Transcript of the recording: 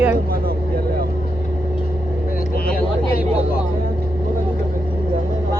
มาน้องเปลี่ยนแล้ว